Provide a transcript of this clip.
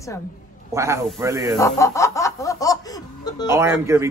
Wow, brilliant. I am going to be